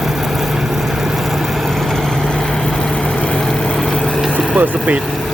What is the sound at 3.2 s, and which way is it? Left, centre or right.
Vehicle, left.